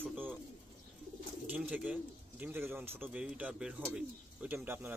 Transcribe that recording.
ছোট ডিম থেকে যখন ছোট বেবিটা বের হবে ওই টাইমটা আপনারা।